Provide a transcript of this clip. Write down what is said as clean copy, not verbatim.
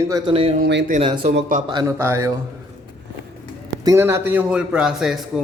Ito na yung maintenance. So magpapaano tayo. Tingnan natin yung whole process kung